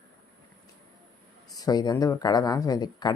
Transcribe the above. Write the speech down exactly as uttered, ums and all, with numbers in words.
So இது வந்து ஒரு கடை தான். ஸோ இந்த கடை.